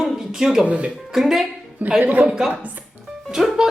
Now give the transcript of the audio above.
기억이 없는데. 근데 알고 보니까.